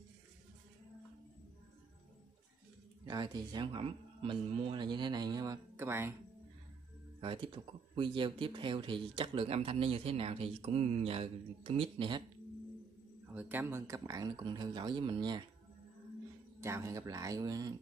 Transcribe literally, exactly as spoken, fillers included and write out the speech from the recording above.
Rồi thì sản phẩm mình mua là như thế này nha các bạn. Rồi tiếp tục có video tiếp theo thì chất lượng âm thanh nó như thế nào thì cũng nhờ cái mic này hết. Rồi cảm ơn các bạn đã cùng theo dõi với mình nha. Chào, hẹn gặp lại.